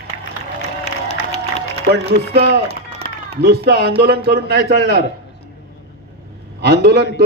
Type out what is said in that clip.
पण नुसतं नुसतं आंदोलन करून नाही चालणार. आंदोलन.